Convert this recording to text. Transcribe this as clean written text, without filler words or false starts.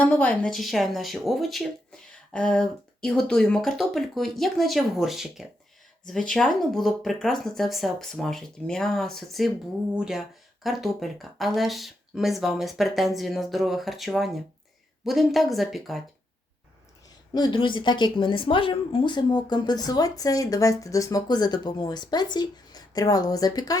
Намиваємо, начищаємо наші овочі і готуємо картопельку, як наче в горщики. Звичайно, було б прекрасно це все обсмажити. М'ясо, цибуля, картопелька. Але ж ми з вами з претензією на здорове харчування будемо так запікати. Ну і, друзі, так як ми не смажимо, мусимо компенсувати це і довести до смаку за допомогою спецій, тривалого запікання.